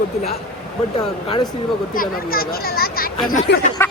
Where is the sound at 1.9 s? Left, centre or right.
Left.